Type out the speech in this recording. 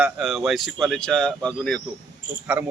YC कॉलेजच्या बाजूने येतो, तो फार.